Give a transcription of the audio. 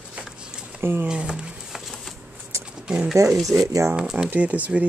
And that is it, y'all. I did this video.